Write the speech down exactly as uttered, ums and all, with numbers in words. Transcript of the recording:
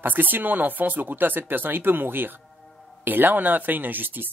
Parce que si nous on enfonce le couteau à cette personne, il peut mourir. Et là, on a fait une injustice.